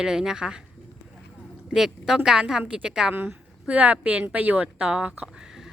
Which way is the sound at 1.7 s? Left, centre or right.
Centre.